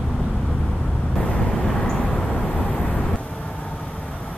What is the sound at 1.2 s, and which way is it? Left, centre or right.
Vehicle, left.